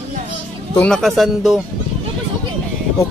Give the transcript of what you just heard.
Itong nakasando.